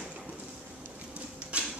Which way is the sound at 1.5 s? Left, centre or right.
Right.